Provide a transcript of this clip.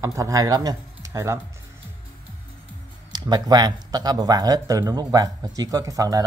Âm thanh hay lắm nha, hay lắm. Mạch vàng, tất cả bằng vàng hết, từ nút vàng, và chỉ có cái phần này.